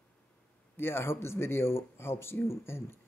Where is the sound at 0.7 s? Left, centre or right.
Left.